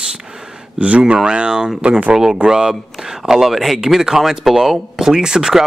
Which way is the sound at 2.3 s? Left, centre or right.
Centre.